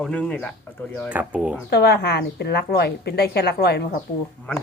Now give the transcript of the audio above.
91นี่แหละเอาตัวเดียว ครับปู แต่ว่าหานี่เป็นหลักร้อย เป็นได้แค่หลักร้อยมั้งค่ะปู มัน